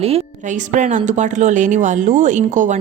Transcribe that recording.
rice bran అందుబాటులో లేని వాళ్ళు ఇంకో 1